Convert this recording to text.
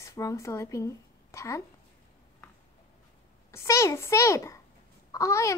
From sleeping tent. Sit, sit! I am.